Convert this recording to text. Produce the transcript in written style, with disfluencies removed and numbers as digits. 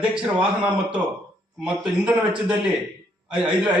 ಅಧ್ಯಕ್ಷರ ವಾಹನ ಮತ್ತು ಇಂಧನ ವೆಚ್ಚದಲ್ಲಿ 5.